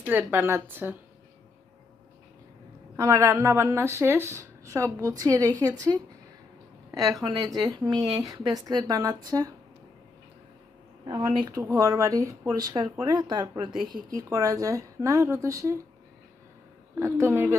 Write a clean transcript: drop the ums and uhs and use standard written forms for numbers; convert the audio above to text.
Bracelet বানাচ্ছে। আমার রান্না বান্না শেষ, সব গুছিয়ে রেখেছি। এখন এই যে মেয়ে ব্রেসলেট বানাচ্ছে। এখন একটু ঘর বাড়ি পরিষ্কার করে তারপরে দেখি কি করা যায়। না রোদসী, আর তুমি?